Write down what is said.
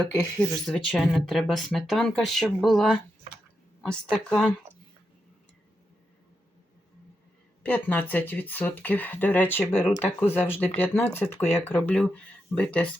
До кефіру, звичайно, треба сметанка, щоб була ось така. 15%. До речі, беру таку завжди 15-ку, як роблю бите.